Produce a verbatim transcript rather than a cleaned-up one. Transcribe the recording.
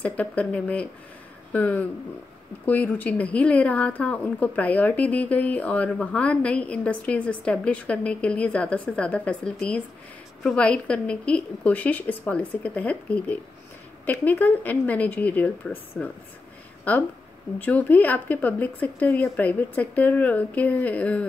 Setup करने में कोई रुचि नहीं ले रहा था, उनको प्रायोरिटी दी गई और वहाँ नई इंडस्ट्रीज़ इस्टेब्लिश करने के लिए ज़्यादा से ज़्यादा फैसिलिटीज़ प्रोवाइड करने की कोशिश इस पॉलिसी के तहत की गई। Technical and managerial personnels, अब जो भी आपके पब्लिक सेक्टर या प्राइवेट सेक्टर के।